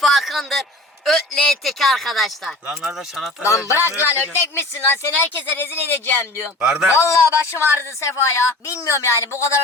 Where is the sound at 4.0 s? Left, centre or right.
Left.